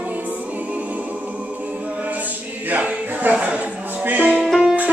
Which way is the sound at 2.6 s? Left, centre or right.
Right.